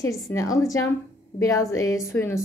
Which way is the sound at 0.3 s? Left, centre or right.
Centre.